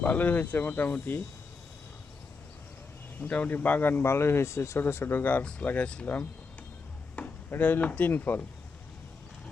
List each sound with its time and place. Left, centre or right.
0.0 s speech: left
3.2 s speech: left
4.0 s speech: left
4.8 s speech: left
7.2 s chop: left
7.5 s speech: left